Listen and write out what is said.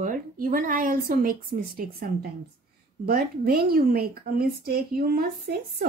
Even I also makes mistakes sometimes. But when you make a mistake, you must say sorry.